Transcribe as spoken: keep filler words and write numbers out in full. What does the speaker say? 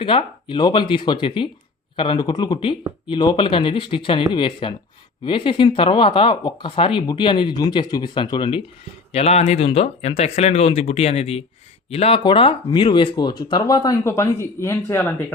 ఈ లోపలికి తీసుకొచ్చేసి ఇక్కడ రెండు కుట్లు కుట్టి ఈ లోపలికి అనేది స్టిచ్ అనేది వేసాను. వేసేసిన తర్వాత ఒక్కసారి ఈ బుటీ అనేది జూమ్ చేసి చూపిస్తాను చూడండి ఎలా అనేది ఉందో, ఎంత ఎక్సలెంట్గా ఉంది బుటీ అనేది. ఇలా కూడా మీరు వేసుకోవచ్చు. తర్వాత ఇంకో పని ఏం చేయాలంటే ఇక్కడ.